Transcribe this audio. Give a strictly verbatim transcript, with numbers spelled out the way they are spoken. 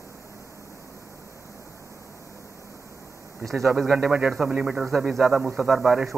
पिछले चौबीस घंटे में डेढ़ सौ मिलीमीटर से भी ज्यादा मूसलाधार बारिश।